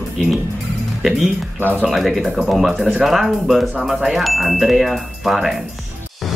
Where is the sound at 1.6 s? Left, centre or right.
Right.